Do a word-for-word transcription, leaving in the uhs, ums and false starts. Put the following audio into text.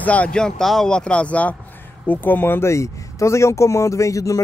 Adiantar ou atrasar o comando aí. Então, isso aqui é um comando vendido no mercado.